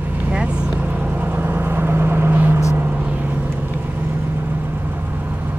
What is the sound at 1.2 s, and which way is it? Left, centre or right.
Vehicle, right.